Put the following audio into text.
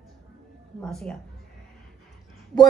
Masiya.